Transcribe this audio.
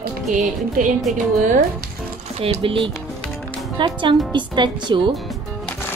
Okey, untuk yang kedua, saya beli kacang pistachio.